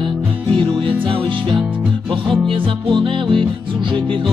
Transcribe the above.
Wiruje cały świat, pochodnie zapłonęły zużytych.